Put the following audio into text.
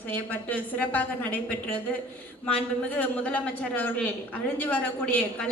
செய்யப்பட்டு சிறப்பாக நடைபெற்றது. மாண்புமிகு முதலமைச்சர் அவர்கள் அழிஞ்சு வரக்கூடிய கலை.